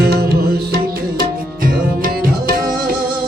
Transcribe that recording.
বাঁশি কেন থামে না।